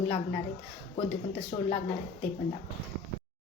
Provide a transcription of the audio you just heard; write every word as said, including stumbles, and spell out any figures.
लागणार आहेत, कोणते कोणते स्टोन लागणार आहेत ते पण दाखवते.